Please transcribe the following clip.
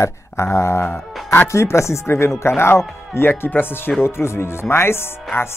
Aqui para se inscrever no canal e aqui para assistir outros vídeos. Mas